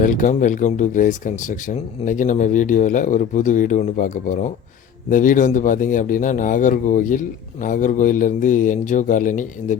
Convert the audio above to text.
Welcome to Grace Construction. இன்றைக்கி நம்ம வீடியோவில் ஒரு புது வீடு ஒன்று பார்க்க போகிறோம். இந்த வீடு வந்து பார்த்திங்க அப்படின்னா நாகர்கோயிலேருந்து என்ஜிஓ காலனி இந்த.